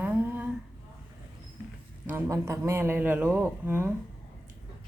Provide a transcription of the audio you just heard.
นอนบนตักแม่เลยเหรอลูกหืม